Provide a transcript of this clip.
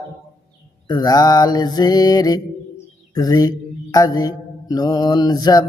জাল জের জি আজি, নুন।